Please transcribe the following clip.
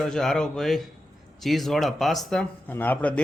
છે આરવભાઈ ચીઝવાળા પાસ્તા અને આપણે.